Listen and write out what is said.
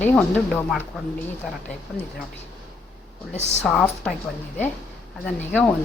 ಒಂದು ಡೋ ಮಾಡ್ಕೊಂಡು ಈ ಥರ ಟೈಪ್ ಬಂದಿದೆ ನೋಡಿ, ಒಳ್ಳೆ ಸಾಫ್ಟಾಗಿ ಬಂದಿದೆ. ಅದನ್ನೀಗ ಒಂದು.